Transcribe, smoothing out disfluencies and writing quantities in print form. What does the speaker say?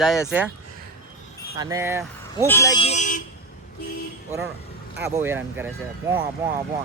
જાય છે અને ભૂખ લાગી. આ બહુ હેરાન કરે છે, પો પો પો.